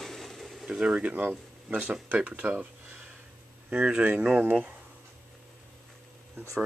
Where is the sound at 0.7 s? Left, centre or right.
Centre; by 3.1 s right.